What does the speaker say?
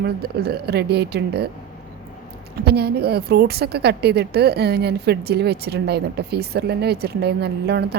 നമ്മൾ റെഡി ആയിട്ടുണ്ട്. അപ്പം ഞാൻ ഫ്രൂട്ട്സൊക്കെ കട്ട് ചെയ്തിട്ട് ഞാൻ ഫ്രിഡ്ജിൽ വെച്ചിട്ടുണ്ടായിരുന്നു കേട്ടോ. ഫ്രീസറിൽ തന്നെ വെച്ചിട്ടുണ്ടായിരുന്നു. നല്ലോണം.